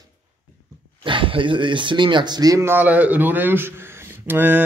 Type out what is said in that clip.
Slim jak slim, no ale rury już.